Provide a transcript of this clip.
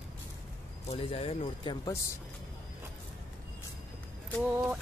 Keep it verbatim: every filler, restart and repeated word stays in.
College आए हैं, north campus. तो।